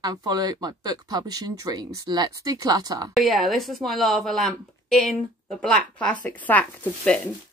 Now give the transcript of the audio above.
And follow my book publishing dreams. Let's declutter. So yeah, this is my lava lamp in the black plastic sack to bin.